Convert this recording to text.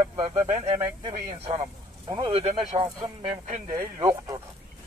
Şartlarda ben emekli bir insanım. Bunu ödeme şansım mümkün değil, yoktur.